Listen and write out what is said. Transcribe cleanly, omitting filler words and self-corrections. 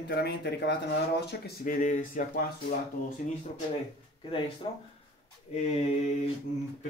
Interamente ricavata nella roccia, che si vede sia qua sul lato sinistro che destro, e per